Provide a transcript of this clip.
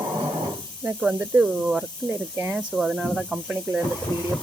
எனக்கு வந்துட்டு ஒர்க்கில் இருக்கேன். ஸோ அதனால தான் கம்பெனிக்குள்ளே இருந்துட்டு வீடியோ.